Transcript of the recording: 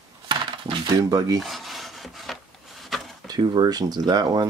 Dune buggy. Two versions of that one.